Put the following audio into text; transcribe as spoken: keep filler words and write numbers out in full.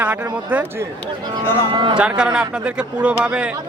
হাটের মধ্যে, যার কারণে আপনাদেরকে পুরোভাবে।